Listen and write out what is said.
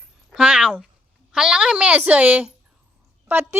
ฮ้าว หันหลังให้แม่เฉย ปาติ